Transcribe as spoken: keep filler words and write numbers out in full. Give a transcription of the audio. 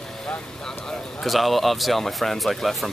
Because obviously all my friends like left from.